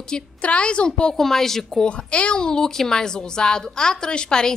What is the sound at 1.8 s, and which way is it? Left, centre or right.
A woman's voice, left.